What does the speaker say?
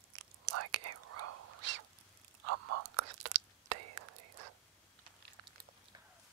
Like a rose amongst daisies.